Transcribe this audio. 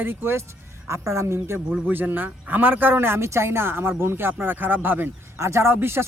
Request, আপনারা মিমকে ভুল বুঝেন না। আমার কারণে আমি চাই না আমার বোনকে আপনারা খারাপ ভাবেন। আর যারাও বিশ্বাস